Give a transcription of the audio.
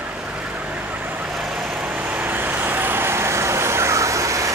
(no speech)